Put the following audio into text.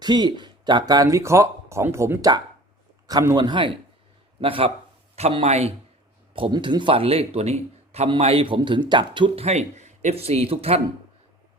ที่จากการวิเคราะห์ของผมจะ คำนวณให้ นะครับทำไม ผมถึงฟันเลขตัวนี้ทำไมผมถึงจับชุดให้ FC ทุกท่าน